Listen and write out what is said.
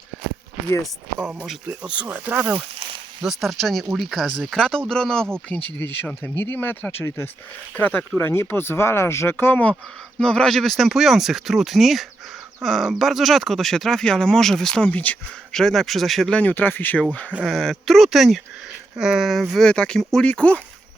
Jest, o, może tutaj odsunę trawę, dostarczenie ulika z kratą dronową 5,2 mm, czyli to jest krata, która nie pozwala rzekomo, no w razie występujących trutni, bardzo rzadko to się trafi, ale może wystąpić, że jednak przy zasiedleniu trafi się truteń w takim uliku.